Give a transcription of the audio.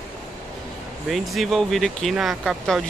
Bem desenvolvido aqui na capital de